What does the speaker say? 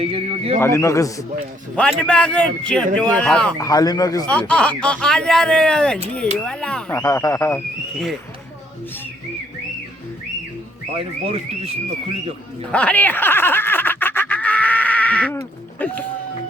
Halime kız. Fadime kız çıktı valla. Halime kız diyor. Aları şey valla. Aynı borut gibi üstüme kulü döktüm ya. Hani.